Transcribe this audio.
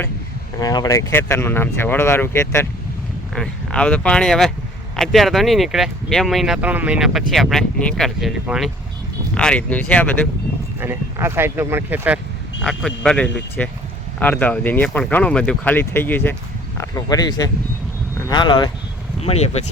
અને આપણે ખેતરનું નામ છે વડવારું ખેતર. અને આ બધું પાણી હવે અત્યારે તો નહીં નીકળે, 2 મહિના 3 મહિના પછી આપણે નીકળશે એટલે પાણી. આ રીતનું છે આ બધું. અને આ સાઈડનું પણ ખેતર આખું જ ભરેલું જ છે અડધા સુધીની, એ પણ ઘણું બધું ખાલી થઈ ગયું છે, આટલું ભર્યું છે. અને હાલ હવે મળીએ પછી.